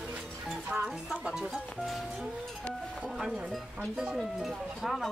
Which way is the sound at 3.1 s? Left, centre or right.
Centre.